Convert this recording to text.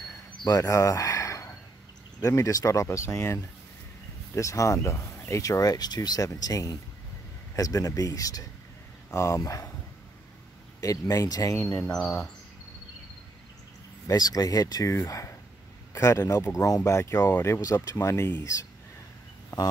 But let me just start off by saying this Honda HRX 217 has been a beast. It maintained and basically had to cut an overgrown backyard. It was up to my knees.